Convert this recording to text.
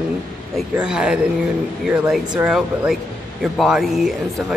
Like your head and your legs are out, but like your body and stuff.